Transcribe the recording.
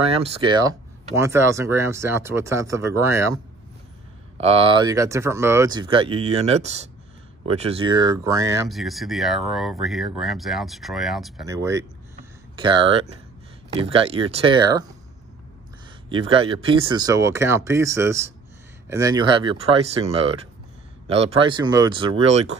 Gram scale, 1,000 grams down to a tenth of a gram. You got different modes. You've got your units, which is your grams. You can see the arrow over here, grams, ounce, troy ounce, pennyweight, carat. You've got your tare. You've got your pieces, so we'll count pieces. And then you have your pricing mode. Now the pricing mode is a really